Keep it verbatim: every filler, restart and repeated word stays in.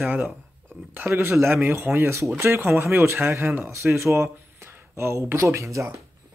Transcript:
拆的，它这个是蓝莓黄叶素这一款我还没有拆开呢，所以说，呃，我不做评价。